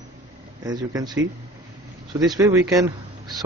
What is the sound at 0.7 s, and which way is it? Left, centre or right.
Speech, centre.